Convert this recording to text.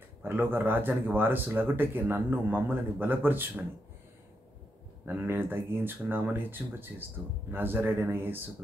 పరలోక రాజ్యానికి వారసులగుటకి నన్ను మమ్మల్ని బలపరచుమని, నన్ను నేను తగ్గించుకున్నామని హెచ్చింప చేస్తూ నజరేయుడైన యేసు.